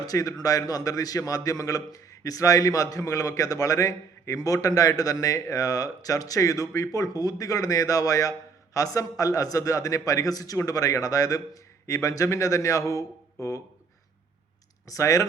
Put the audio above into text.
ചെയ്തിട്ടുണ്ടായിരുന്നു. അന്തർദേശീയ മാധ്യമങ്ങളും ഇസ്രായേലി മാധ്യമങ്ങളുമൊക്കെ അത് വളരെ ഇമ്പോർട്ടന്റ് ആയിട്ട് തന്നെ ചർച്ച ചെയ്തു. ഇപ്പോൾ ഹൂത്തികളുടെ നേതാവായ ഹസം അൽ അസദ് അതിനെ പരിഹസിച്ചുകൊണ്ട് പറയുകയാണ്. അതായത് ഈ Benjamin Netanyahu siren